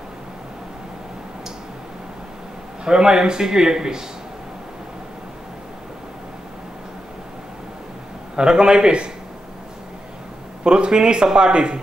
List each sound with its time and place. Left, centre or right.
2.8 s a man's voice: centre
8.4 s speech: right
10.6 s speech: right